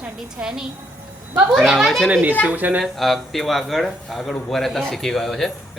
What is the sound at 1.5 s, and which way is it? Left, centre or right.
Speech, centre.